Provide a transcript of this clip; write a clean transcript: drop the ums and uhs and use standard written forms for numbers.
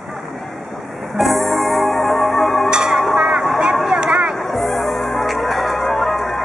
แป๊บเดียวได้